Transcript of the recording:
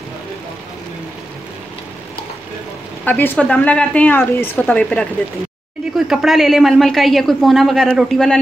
अभी इसको दम लगाते हैं और इसको तवे पे रख देते हैं। जी कोई कपड़ा ले ले मलमल का या कोई पोना वगैरह रोटी वाला।